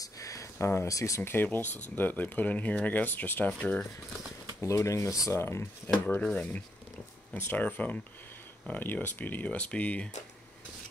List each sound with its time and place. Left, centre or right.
0.3 s speech: left
1.2 s speech: left
4.6 s speech: left
5.3 s speech: left
6.2 s speech: left
7.3 s speech: left
7.6 s speech: left